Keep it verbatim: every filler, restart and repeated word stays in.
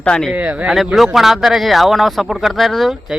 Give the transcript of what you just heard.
અને બ્લોગ પણ આવતા રહે છે. આવો નવો સપોર્ટ કરતા રહેજો. જય.